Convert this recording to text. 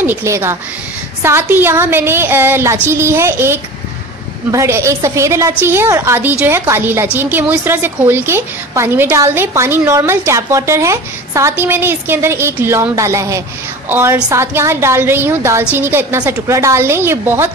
निकलेगा। साथ ही यहाँ मैंने इलायची ली है, एक सफ़ेद इलायची है और आधी जो है काली इलायची। इनके मुंह इस तरह से खोल के पानी में डाल दें। पानी normal tap water है। साथ ही मैंने इसके अंदर एक लौंग डाला है और साथ यहाँ डाल रही हूँ दालचीनी का इतना सा टुकड़ा डाल लें। ये बहुत